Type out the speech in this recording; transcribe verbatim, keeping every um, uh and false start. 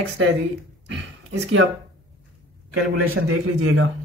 Next है जी, इसकी आप कैलकुलेशन देख लीजिएगा।